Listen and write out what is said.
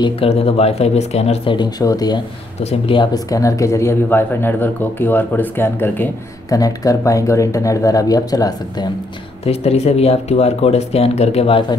Click करते हैं तो वाईफाई पे scanner setting show होती है। तो सिंपली आप स्कैनर के जरिए भी वाईफाई नेटवर्क को QR code scan करके कनेक्ट कर पाएंगे और इंटरनेट वगैरह भी आप चला सकते हैं। तो इस तरीके से भी आप QR code scan करके वाईफाई।